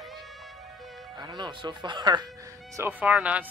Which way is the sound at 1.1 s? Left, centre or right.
Centre.